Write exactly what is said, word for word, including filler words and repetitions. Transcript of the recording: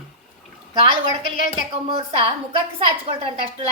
ಕಾಲು ಒಡಕಲಿಗೆ ತೆಕ್ಕೊಂಬೋರು ಸಹ ಮುಖಕ್ಕೆ ಸಹ ಹಚ್ಕೊಳ್ತಾರಂತೆ ಅಷ್ಟು.